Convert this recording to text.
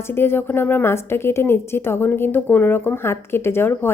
দিয়ে যখন আমরা মাছটা কেটে নিচ্ছি তখন কিন্তু কোনো রকম হাত কেটে যাওয়ার ভয়।